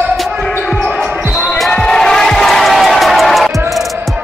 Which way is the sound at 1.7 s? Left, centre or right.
Centre.